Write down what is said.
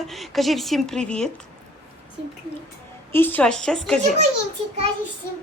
Кажи всім привіт. Всім привіт. І що ще скажи? І каже всім.